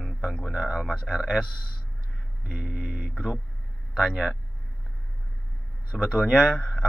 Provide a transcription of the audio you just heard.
Pengguna Almaz RS di grup tanya, sebetulnya